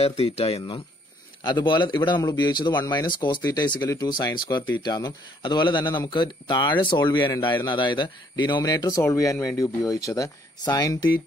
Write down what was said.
തീറ്റ എന്നും, അതുപോലെ ഇവിടെ നമ്മൾ ഉപയോഗിച്ചത് 1 minus cos theta is equal to sine square theta എന്നും, അതുപോലെ തന്നെ നമുക്ക് താഴെ സോൾവ് ചെയ്യാനുണ്ടായിരുന്ന, അതായത് ഡിനോമിനേറ്റർ സോൾവ് ചെയ്യാൻ വേണ്ടി ഉപയോഗിച്ചത് സൈൻ തീറ്റ.